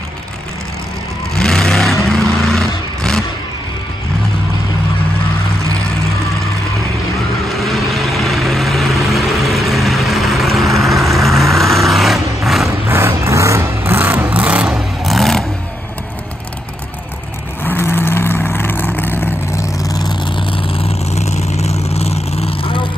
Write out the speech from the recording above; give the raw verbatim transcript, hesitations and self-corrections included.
I don't.